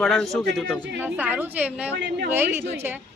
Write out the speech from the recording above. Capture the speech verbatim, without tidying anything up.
વાળાને શું કીધું તમે? ના, સારું છે, એમને લઈ લીધું છે.